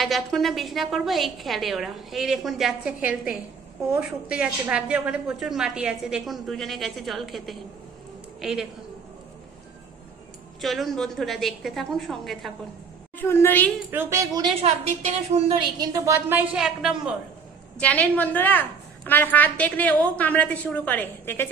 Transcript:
যতক্ষণ না বিছানা করবো এই খেলে ওরা। এই দেখুন যাচ্ছে খেলতে, ও শুকতে যাচ্ছে, ভাবছে ওখানে প্রচুর মাটি আছে। দেখুন দুজনে গেছে জল খেতে। এই দেখুন। চলুন বন্ধুরা দেখতে থাকুন, সঙ্গে থাকুন। সুন্দরী, রূপে গুণে সব দিক থেকে সুন্দরী, কিন্তু বদমাইশে এক নম্বর। জানেন বন্ধুরা, আমার হাত দেখলে ও কামড়াতে শুরু করে, দেখেছেন?